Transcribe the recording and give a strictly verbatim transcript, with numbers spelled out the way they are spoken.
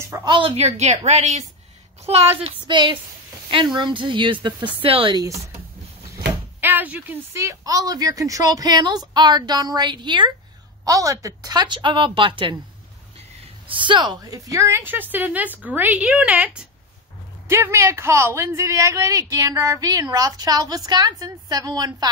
For all of your get readies, closet space, and room to use the facilities. As you can see, all of your control panels are done right here, all at the touch of a button. So if you're interested in this great unit, give me a call. Lindsay the Ag Lady at Gander R V in Rothschild, Wisconsin, seven one five.